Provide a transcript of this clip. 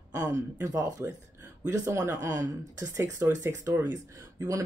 involved with. We just don't want to just take stories, take stories. We want to